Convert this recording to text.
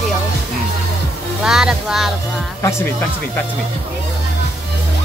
Blah, blah, blah, blah. Back to me, back to me, back to me.